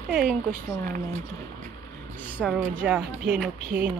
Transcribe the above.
E in questo momento sarò già pieno pieno.